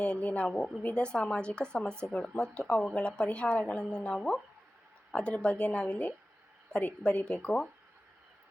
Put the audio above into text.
ಇಲ್ಲಿ ನಾವು ವಿವಿಧ ಸಾಮಾಜಿಕ ಸಮಸ್ಯೆಗಳು ಮತ್ತು ಅವುಗಳ ಪರಿಹಾರಗಳನ್ನು ನಾವು ಅದ್ರ ಬಗ್ಗೆ ನಾವಿಲ್ಲಿ ಬರಿಬೇಕು.